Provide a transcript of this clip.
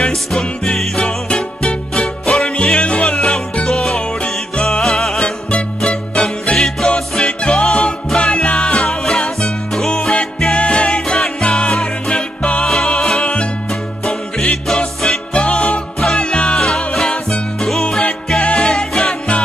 Escondido por miedo a la autoridad. Con gritos y con palabras tuve que ganarme el pan. Con gritos y con palabras tuve que ganar.